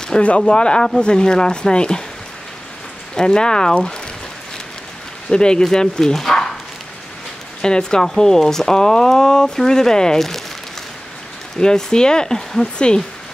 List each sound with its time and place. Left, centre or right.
0.1 s speech: centre
3.2 s speech: centre
5.3 s speech: centre
7.6 s speech: centre
11.6 s speech: centre